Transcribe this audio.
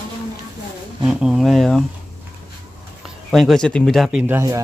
Heeh, ya. Kowe engko isih dipindah-pindah ya.